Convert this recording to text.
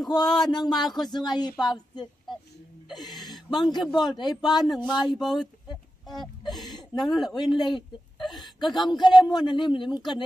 Khua nangma khua sung ahi pa te. Bang kibol thei pa nangma hi bo te. Nang lo in lei te. Ka gam ka lei muanna limlim ka nei.